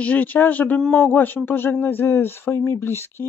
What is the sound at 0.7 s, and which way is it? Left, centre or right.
Speech, centre.